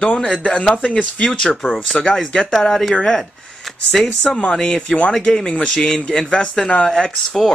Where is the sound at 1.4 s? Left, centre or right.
Centre.